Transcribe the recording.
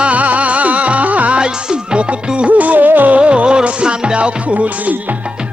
মোক দুয়োর খান দাও খুলি।